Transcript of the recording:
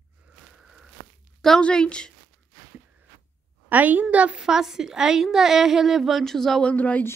Então, gente, ainda é relevante usar o Android.